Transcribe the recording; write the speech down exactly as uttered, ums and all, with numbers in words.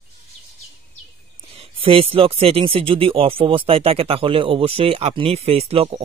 Face lock সেটিংসে যদি of অবস্থায় থাকে তাহলে অবশ্যই আপনি ফেস লক।